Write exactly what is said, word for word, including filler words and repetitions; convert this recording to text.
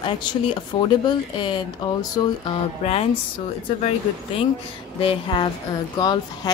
Actually affordable and also uh, brands, so it's a very good thing. They have a golf hat.